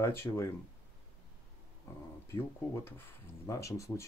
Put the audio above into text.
Поворачиваем пилку, вот в нашем случае.